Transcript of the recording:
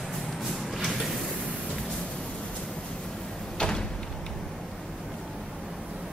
(no speech)